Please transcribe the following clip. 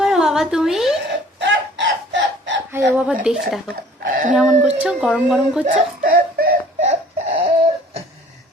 বাবা তুমি? হাই, ও বাবা দেখছি, দেখো তুমি এমন করছো, গরম গরম করছো।